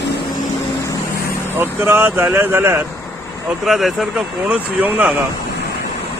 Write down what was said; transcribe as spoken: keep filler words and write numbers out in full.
अकरा जाल्या जाल्यार अकरा जायसर कोणूच येवंक ना हांगा.